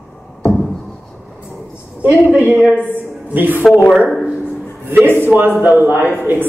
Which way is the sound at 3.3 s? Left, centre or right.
Right.